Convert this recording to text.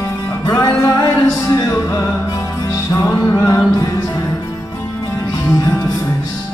A bright light of silver shone round his head, and he had the face.